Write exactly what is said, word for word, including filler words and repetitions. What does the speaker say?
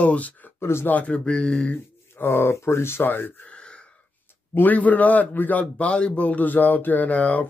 But it's not gonna be a pretty sight. Believe it or not, we got bodybuilders out there now.